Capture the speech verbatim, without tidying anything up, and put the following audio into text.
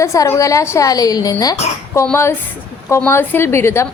സർവകലാശാലയിൽ നിന്ന് കൊമേഴ്സ് കൊമേഴ്സിൽ ബിരുദം.